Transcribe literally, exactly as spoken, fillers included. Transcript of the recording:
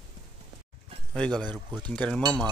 Aí, galera, o porquinho querendo mamar.